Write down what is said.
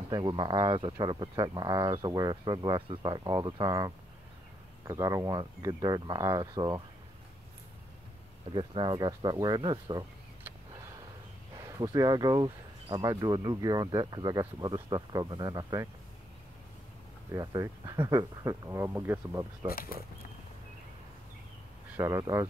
Thing with my eyes, I try to protect my eyes. I wear sunglasses like all the time because I don't want to get dirt in my eyes. So I guess now I got to start wearing this. So we'll see how it goes. I might do a new gear on deck because I got some other stuff coming in, I think. Yeah, I think. Well, I'm going to get some other stuff, but shout out to